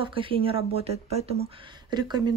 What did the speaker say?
В кофейне работает, поэтому рекомендую.